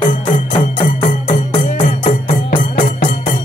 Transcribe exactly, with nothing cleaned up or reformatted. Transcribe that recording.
(no speech)